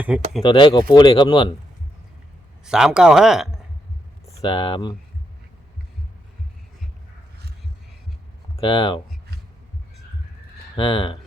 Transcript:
ตัวใดก็ปูเลขคำนวณ 395 3 9 5